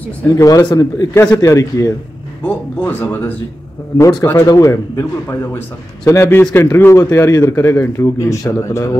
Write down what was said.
इनके वालिद साहब ने कैसे तैयारी की है? बहुत ज़बरदस्त जी। नोट्स का फ़ायदा हुआ है? बिल्कुल फ़ायदा हुआ है सर। चलें, अभी इसका इंटरव्यू होगा, तैयारी इधर करेगा इंटरव्यू की इंशाअल्लाह ताला।